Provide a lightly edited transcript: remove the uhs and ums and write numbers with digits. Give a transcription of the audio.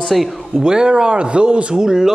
Say, where are those who